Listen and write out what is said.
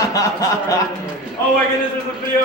Oh my goodness, there's a video.